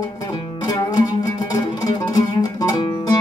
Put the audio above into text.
(no speech)